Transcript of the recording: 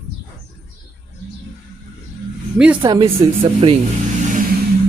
มิสซามิสึสปริง